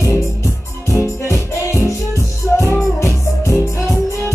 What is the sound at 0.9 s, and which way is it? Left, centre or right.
Music, left.